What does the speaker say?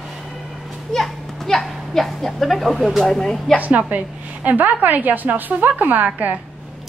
Ja, daar ben ik ook heel blij mee. Ja. Snap ik. En waar kan ik jou s'nachts voor wakker maken?